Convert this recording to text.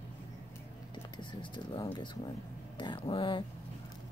I think this is the longest one. That one.